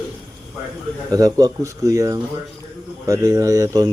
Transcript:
Pasal aku suka yang pada yang tahun.